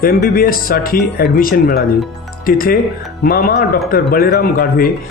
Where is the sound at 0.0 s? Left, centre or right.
Left.